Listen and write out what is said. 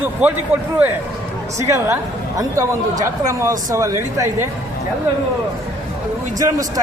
ಕೋಟಿ ಕೊಟ್ಟರೂ ಸಿಗಲ್ಲ ಅಂತ ಒಂದು ಜಾತ್ರಾ ಮಹೋತ್ಸವ ನಡೀತಾ ಇದೆ. ಎಲ್ಲರೂ ವಿಜೃಂಭಿಸ್ತಾ.